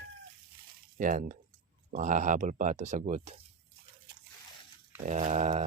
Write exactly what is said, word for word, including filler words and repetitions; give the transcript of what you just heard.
Yan, mahahabol pa ito sa good. Kaya.